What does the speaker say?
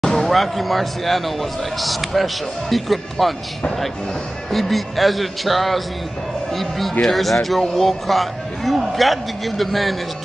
But Rocky Marciano was like special. He could punch. Like he beat Ezzard Charles. He beat Jersey Joe Wolcott. You got to give the man his due.